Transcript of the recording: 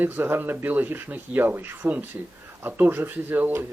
Загальнобіологічних явищ, функцій, а то вже фізіологія.